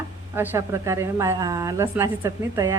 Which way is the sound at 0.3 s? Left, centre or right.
Centre.